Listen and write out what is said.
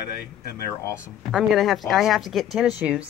And they're awesome. I have to get tennis shoes.